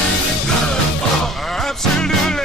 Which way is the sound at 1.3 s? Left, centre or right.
Centre.